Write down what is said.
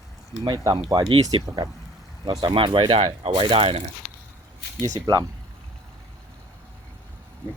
ไม่ต่ำกว่า 20ครับ เราสามารถไว้ได้เอาไว้ได้นะฮะ20 ลำ